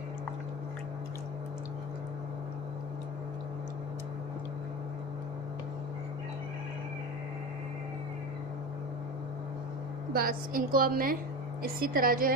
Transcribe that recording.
बस इनको अब मैं इसी तरह जो है।